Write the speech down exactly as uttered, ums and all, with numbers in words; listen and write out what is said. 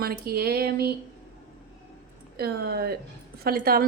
మనకి ఏమి ఫలితాలను.